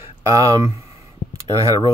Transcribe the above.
And I had a really